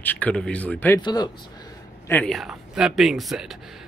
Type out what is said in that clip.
Which could have easily paid for those. Anyhow, that being said,